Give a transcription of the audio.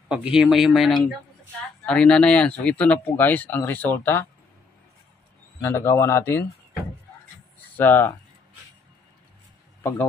Paghimay-himay ng harina na yan. So ito na po guys ang resulta na nagawa natin sa paggawa.